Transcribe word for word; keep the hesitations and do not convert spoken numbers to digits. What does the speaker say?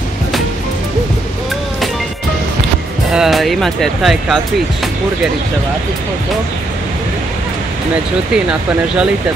E, imate taj kafić, burgeri, ćevapi, hot dog. Međutim, ako ne želite